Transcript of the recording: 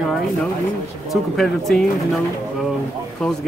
All right, you know, two competitive teams, you know, close.